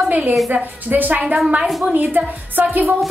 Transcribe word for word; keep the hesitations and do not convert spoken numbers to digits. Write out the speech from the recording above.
Beleza, te deixar ainda mais bonita, só que voltando.